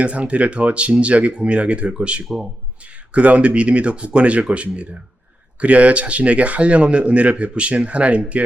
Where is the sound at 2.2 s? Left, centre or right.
Centre.